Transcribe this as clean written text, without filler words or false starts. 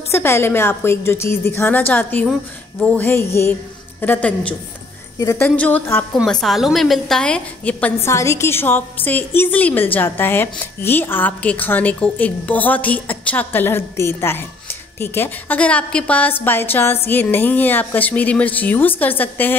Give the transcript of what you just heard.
सबसे पहले मैं आपको एक जो चीज़ दिखाना चाहती हूँ वो है ये रतनजोत। ये रतनजोत आपको मसालों में मिलता है, ये पंसारी की शॉप से इजीली मिल जाता है। ये आपके खाने को एक बहुत ही अच्छा कलर देता है, ठीक है। अगर आपके पास बाय चांस ये नहीं है, आप कश्मीरी मिर्च यूज़ कर सकते हैं।